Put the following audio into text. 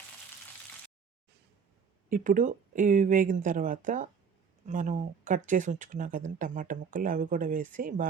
ఇప్పుడు ఇవి వేగిన తర్వాత మనం కట్ చేసి ఉంచుకున్నాం కదండి టమాటా ముక్కలు, అవి కూడా వేసి బాగా.